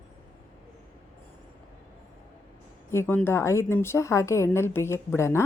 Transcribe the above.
ಈಗ ಒಂದು 5 ನಿಮಿಷ ಹಾಗೆ ಎಣ್ಣೆಲಿ ಬೇಯಕ್ಕೆ ಬಿಡೋಣ.